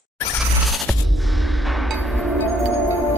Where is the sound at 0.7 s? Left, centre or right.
Centre.